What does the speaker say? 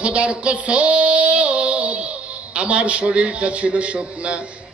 খোদার কসম, আমার শরীরটা ছিল শুকনা।